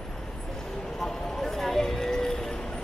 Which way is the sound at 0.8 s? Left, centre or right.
Centre.